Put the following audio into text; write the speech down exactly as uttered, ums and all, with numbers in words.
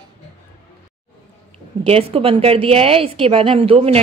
Gas को बंद कर दिया है। इसके बाद हम दो मिनट।